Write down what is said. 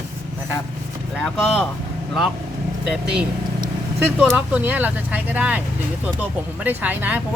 นะครับ แล้วก็ล็อก safety ซึ่งตัวล็อกตัวนี้เราจะใช้ก็ได้ หรือส่วนตัวผมผมไม่ได้ใช้นะเพราะ